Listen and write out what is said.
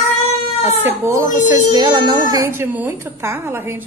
A cebola, vocês vê, ela não rende muito, tá? Ela rende